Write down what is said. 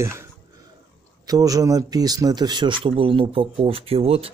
Тоже написано, это все, что было на упаковке. Вот.